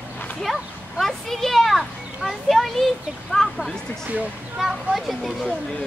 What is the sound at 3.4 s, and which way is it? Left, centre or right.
Speech, centre.